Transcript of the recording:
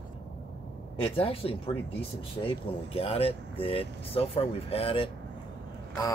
It's actually in pretty decent shape when we got it. That so far we've had it.